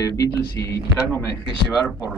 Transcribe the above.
Beatles y tango me dejé llevar por